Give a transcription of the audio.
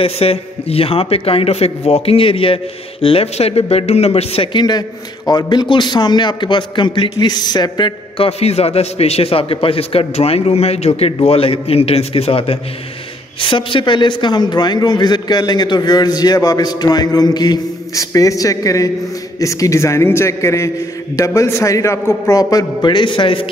है। यहाँ पे काइंड ऑफ एक वॉकिंग एरिया है। लेफ़्ट साइड पे bedroom number second है और बिल्कुल सामने आपके पास कम्प्लीटली सेपरेट काफ़ी ज़्यादा स्पेशियस आपके पास इसका ड्राइंग रूम है जो कि डुअल एंट्रेंस के साथ है। सबसे पहले इसका हम drawing room visit कर लेंगे। तो व्यूअर्स, ये अब आप इस ड्राइंग रूम की स्पेस चेक करें, इसकी डिज़ाइनिंग चेक करें। डबल साइडेड आपको प्रॉपर बड़े साइज़।